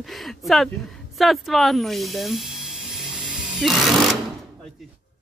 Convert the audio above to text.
Sad stvarno idem. Aj ti.